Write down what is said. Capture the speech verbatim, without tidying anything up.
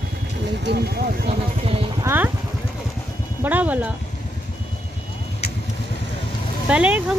लेकिन समस्या है। आ बड़ा वाला पहले एक हम।